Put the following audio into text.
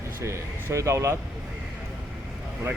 সে সৈয়দ আওলাদ। ওনাকে।